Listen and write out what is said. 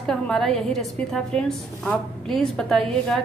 का हमारा यही रेसिपी था फ्रेंड्स। आप प्लीज़ बताइएगा।